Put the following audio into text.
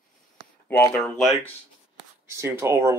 while their legs seem to overlap.